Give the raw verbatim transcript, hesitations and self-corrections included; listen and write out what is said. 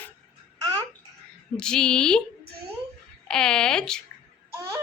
G H.